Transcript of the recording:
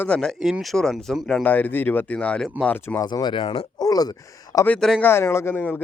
തന്നെ ഇൻഷുറൻസും 2024 മാർച്ച് മാസം വരെയാണ് ഉള്ളത്. അപ്പോൾ ഇത്രയും കാര്യങ്ങളൊക്കെ നിങ്ങൾക്ക്.